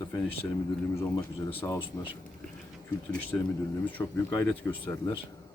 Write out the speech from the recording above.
Fen İşleri Müdürlüğümüz olmak üzere sağ olsunlar Kültür İşleri Müdürlüğümüz çok büyük gayret gösterdiler.